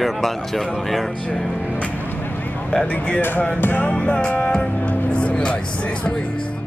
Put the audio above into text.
A bunch of them here. Had to get her number. It took me like 6 weeks.